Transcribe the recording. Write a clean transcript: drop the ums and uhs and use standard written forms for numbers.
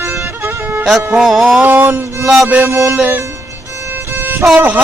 এখন লাভে মূলে সব।